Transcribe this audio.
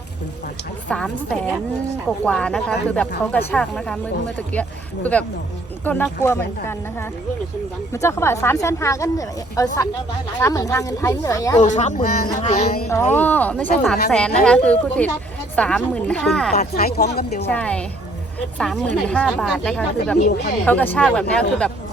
300,000กว่าๆนะคะ คือแบบเขากระชากนะคะ เมื่อตะกี้คือแบบก็น่ากลัวเหมือนกันนะคะ มันเจ้าเขาบอก350,000กันเออ35,000เงินไทยไม่เหรอ เออ35,000 อ๋อไม่ใช่300,000นะคะ คือพูดผิด35,000 ปาดท้ายท้องกันเดียว ใช่35,000 บาทนะคะ คือแบบเขากระชากแบบเนี้ยคือแบบ